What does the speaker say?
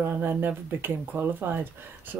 And I never became qualified. So.